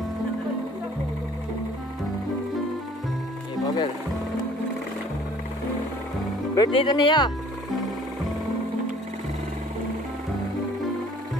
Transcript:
Okay, Bogel. Birthday to niya.